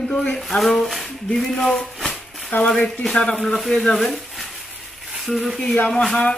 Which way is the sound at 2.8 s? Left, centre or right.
Left.